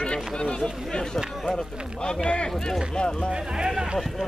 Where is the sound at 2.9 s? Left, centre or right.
Left.